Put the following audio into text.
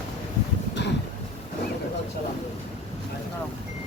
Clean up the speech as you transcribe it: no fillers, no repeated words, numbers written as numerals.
(no speech)